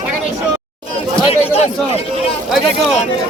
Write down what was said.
কত?